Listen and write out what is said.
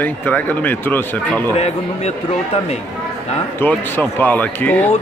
Entrega no metrô, você falou? Entrego no metrô também, tá? Todo São Paulo aqui?